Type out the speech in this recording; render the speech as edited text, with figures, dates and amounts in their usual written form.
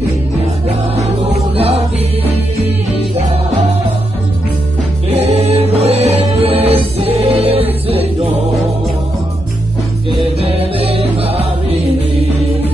Me ha dado la vida. Qué bueno es el Señor, que me deja vivir.